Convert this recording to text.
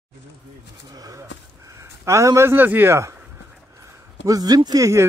Ach, was ist denn das hier? Wo sind wir hier?